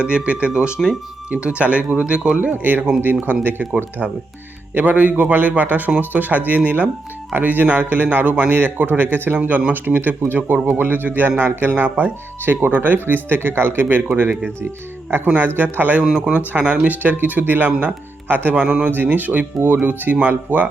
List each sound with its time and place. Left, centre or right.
0.0 s speech: centre
2.5 s speech: right
9.4 s speech: right
13.8 s speech: right
15.4 s speech: right
16.0 s speech: centre
16.5 s speech: right
18.6 s speech: centre
19.0 s speech: right